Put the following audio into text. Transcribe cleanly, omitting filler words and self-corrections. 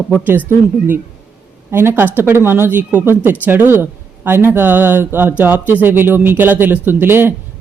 Support చేస్తూ ఉంటుంది. అయినా కష్టపడి మనోజ్ ఈ కూపన్ తెచ్చాడు. అయినా జాబ్ చేసే విలువ మీకెలా తెలుస్తుందిలే.